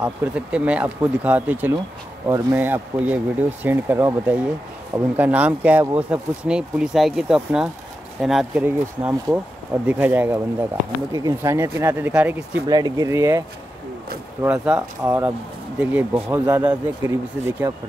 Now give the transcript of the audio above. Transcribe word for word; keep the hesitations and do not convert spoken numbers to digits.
आप कर सकते हैं, मैं आपको दिखाते चलूँ और मैं आपको ये वीडियो सेंड कर रहा हूँ। बताइए अब इनका नाम क्या है वो सब कुछ नहीं, पुलिस आएगी तो अपना तैनात करेगी उस नाम को और दिखा जाएगा बंदा का। हम लोग एक इंसानियत के नाते दिखा रहे हैं कि इसकी ब्लड गिर रही है थोड़ा सा। और अब देखिए बहुत ज़्यादा से करीब से देखिए आप।